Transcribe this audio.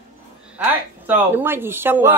Alright, so Nws muaj 8 xyoo.